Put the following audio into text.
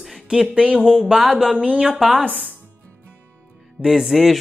que têm roubado a minha paz. Desejo